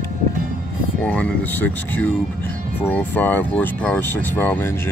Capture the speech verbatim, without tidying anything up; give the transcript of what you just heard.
four hundred six cube, four oh five horsepower, six valve engine.